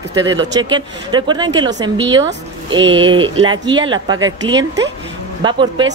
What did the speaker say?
Que ustedes lo chequen. Recuerden que los envíos, la guía la paga el cliente, va por peso.